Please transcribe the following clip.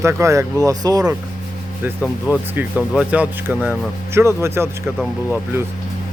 Така, як була 40, десь там 20, скільки там, 20-очка, наверное. Вчора 20-очка там була, плюс.